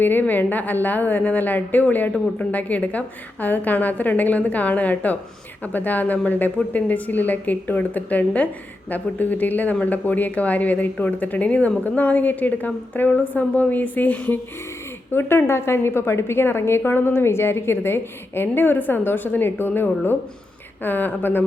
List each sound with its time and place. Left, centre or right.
0.0 s speech: left
15.1 s a woman's voice: left